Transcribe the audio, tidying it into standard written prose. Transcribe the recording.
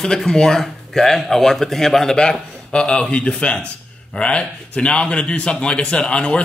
For the Kimura, okay? I want to put the hand behind the back. Uh-oh, he defends, all right? So now I'm going to do something, like I said, unorthodox.